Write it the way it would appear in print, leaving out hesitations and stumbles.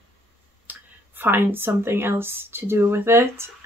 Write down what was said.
find something else to do with it.